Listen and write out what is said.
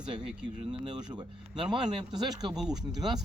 Який вже не оживе. Нормальний МТЗшка бушний, 12.